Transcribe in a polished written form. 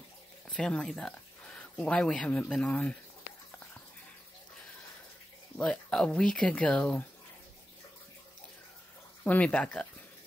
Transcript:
Family, that why we haven't been on. Like a week ago, let me back up.